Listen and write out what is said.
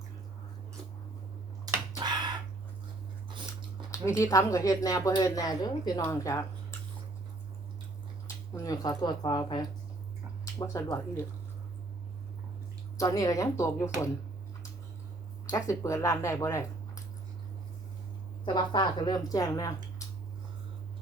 วิธีทำก็เฮ็ดแหน่บ่เฮ็ดแหน่เด้อพี่น้องจ้า มื้อนี้ขอโทษขออภัย บ่สะดวกอีหลี ตอนนี้ก็ยังตกอยู่ฝน จักสิเปิดร้านได้บ่ได้ แต่ว่าฟ้าก็เริ่มแจ้งแล้ว